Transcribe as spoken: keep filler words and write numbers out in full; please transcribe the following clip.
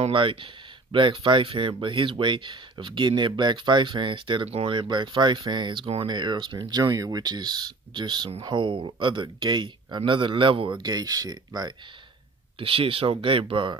Like Black Fife Fan, but his way of getting that Black Fife Fan instead of going at Black Fife Fan is going at Errol Spence Junior, which is just some whole other gay, another level of gay shit. Like, the shit so gay, bro.